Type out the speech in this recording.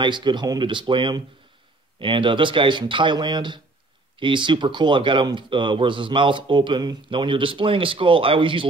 Nice, good home to display him. And this guy's from Thailand. He's super cool. I've got him where's his mouth open. Now, when you're displaying a skull, I always use a